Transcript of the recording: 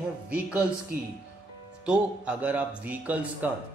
हैं व्हीकल्स की। तो अगर आप व्हीकल्स का